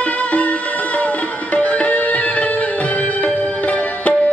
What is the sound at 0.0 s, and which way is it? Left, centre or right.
Music, left.